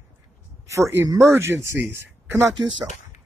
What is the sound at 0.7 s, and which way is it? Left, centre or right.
Speech, right.